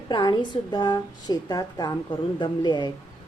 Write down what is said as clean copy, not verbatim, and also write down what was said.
प्राणीसुद्धा शेतात काम करून दमले आहेत.